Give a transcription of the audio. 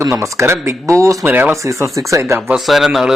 നമസ്കാരം. Big boss Malayalam season 6 അതിന്റെ അവസാന നാൾ.